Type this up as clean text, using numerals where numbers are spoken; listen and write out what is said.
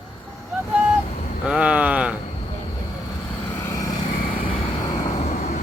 Ha.